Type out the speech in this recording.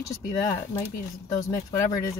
Just be that. It might be just those mix, whatever it is.